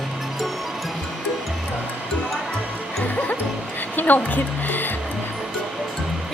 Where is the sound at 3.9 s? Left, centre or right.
Left.